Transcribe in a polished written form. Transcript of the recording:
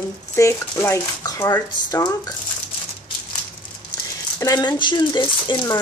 Thick like cardstock. And I mentioned this in